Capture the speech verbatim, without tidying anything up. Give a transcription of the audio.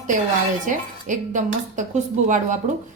એવું આવે છે, એકદમ મસ્ત ખુશ્બુવાળું આપણું.